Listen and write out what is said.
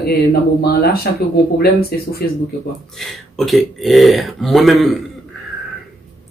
Nan moman la, chak yo gon pwoblèm, se sou Facebook yo pran. Ok, mwen menm.